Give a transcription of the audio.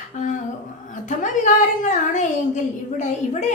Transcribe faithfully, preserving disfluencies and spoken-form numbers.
അധമ വികാരങ്ങളാണ് എങ്കിൽ ഇവിടെ ഇവിടെ.